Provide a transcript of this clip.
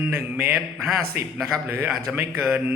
1เมตร50นะครับหรืออาจจะไม่เกิน